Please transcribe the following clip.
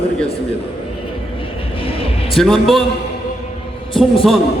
드리겠습니다. 지난번 총선.